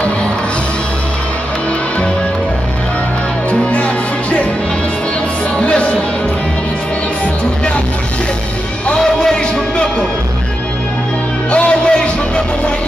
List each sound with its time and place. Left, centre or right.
3.4 s music: left
5.6 s music: left
9.0 s music: centre
11.5 s music: left